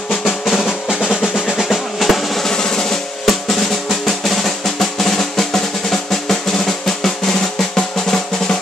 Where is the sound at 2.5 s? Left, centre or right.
Centre.